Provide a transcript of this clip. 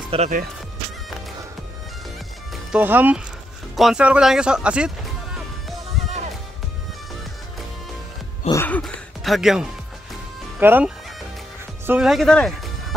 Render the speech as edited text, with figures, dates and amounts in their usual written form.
इस तरह से। तो हम कौन से वाले को जाएंगे असित? थक गया हूँ। करण, सुबी भाई किधर है?